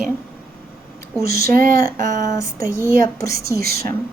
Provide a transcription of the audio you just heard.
вже стає простішим.